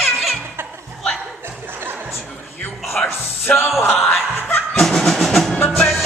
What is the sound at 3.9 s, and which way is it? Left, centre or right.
Chuckle, centre.